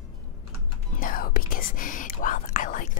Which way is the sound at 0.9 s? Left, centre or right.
Left.